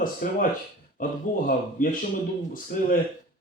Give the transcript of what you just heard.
Скривати від Бога, якщо ми скрили.